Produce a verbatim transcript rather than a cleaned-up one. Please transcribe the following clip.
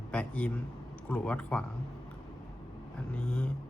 แปะยิ้มกรุวัดขวาง อันนี้